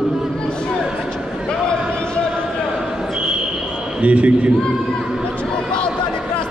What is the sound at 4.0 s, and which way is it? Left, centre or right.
Speech, right.